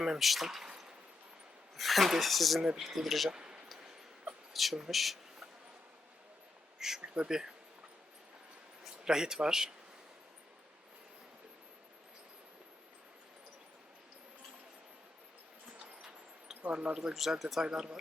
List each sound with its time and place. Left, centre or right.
0.0 s speech: centre
1.7 s speech: centre
3.2 s a sound: centre
4.5 s speech: centre
6.7 s speech: centre
7.0 s speech: right
7.3 s speech: centre
9.0 s speech: centre
16.6 s speech: right
17.2 s speech: centre